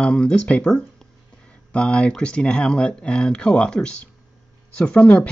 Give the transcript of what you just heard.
This paper by Christina Hamlett and co-authors. So from their